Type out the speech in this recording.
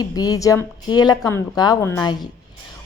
బీజం కీలకంగా ఉన్నాయి.